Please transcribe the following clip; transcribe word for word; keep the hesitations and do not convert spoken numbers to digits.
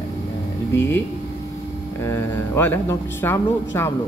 ال billet. Voilà, donc باش نعملو باش نعملو.